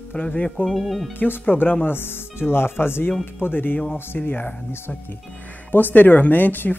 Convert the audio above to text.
Para ver o que os programas de lá faziam que poderiam auxiliar nisso aqui. Posteriormente,